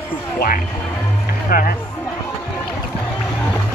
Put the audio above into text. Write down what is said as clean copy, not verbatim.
Whack.